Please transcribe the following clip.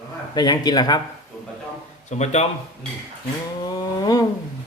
ได้หยังกินล่ะครับ สมประจอม สมประจอม โอ้